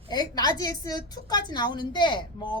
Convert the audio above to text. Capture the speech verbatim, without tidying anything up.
에- large 엑스 투까지 나오는데 뭐.